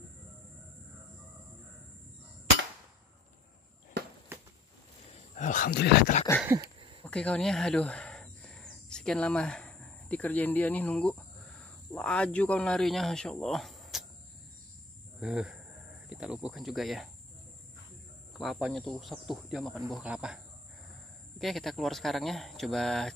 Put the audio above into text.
Alhamdulillah telak. Oke kawan ya, aduh. Sekian lama dikerjain dia nih nunggu. Laju kawan larinya, Masya Allah. Kita lumpuhkan juga ya. Kelapanya tuh rusak tuh, dia makan buah kelapa. Oke, kita keluar sekarang ya. Coba.